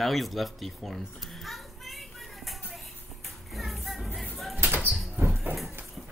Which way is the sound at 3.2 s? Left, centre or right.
Centre.